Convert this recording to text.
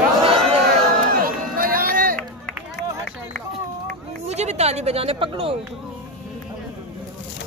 मुझे भी ताली बजाने पकड़ो।